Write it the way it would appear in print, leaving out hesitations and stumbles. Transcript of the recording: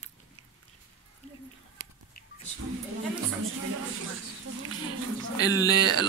ال.